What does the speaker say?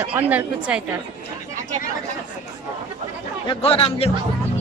अनुहार कुचाइ त। यो गरमले।